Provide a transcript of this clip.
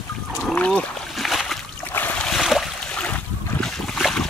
ও।